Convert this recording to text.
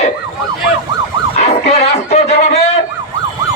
আজকে রাষ্ট্র যেভাবে।